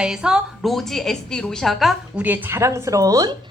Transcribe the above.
에서 로지 SD 로샤가 우리의 자랑스러운